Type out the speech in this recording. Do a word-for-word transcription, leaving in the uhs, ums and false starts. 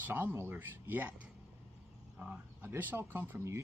Sawmillers yet. Uh, this all come from YouTube.